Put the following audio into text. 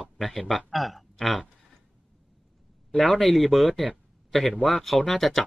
นะเห็นป่ะ แล้วใน Rebirth เนี่ยจะเห็นว่าเขาน่าจะจับ